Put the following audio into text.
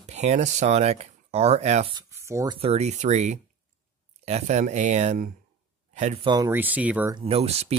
Panasonic RF433 FM AM headphone receiver, no speaker.